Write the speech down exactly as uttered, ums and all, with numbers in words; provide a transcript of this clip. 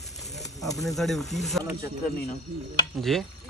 अपने साढ़े वकील साहब। चक्कर नहीं ना। जी।